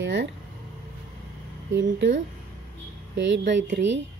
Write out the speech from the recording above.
Into 8 by 3.